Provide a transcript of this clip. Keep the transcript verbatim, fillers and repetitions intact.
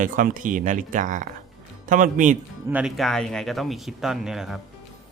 ความถี่นาฬิกา ถ้ามันมีนาฬิกายังไงก็ต้องมีคริสตัลเนี่ยแหละครับ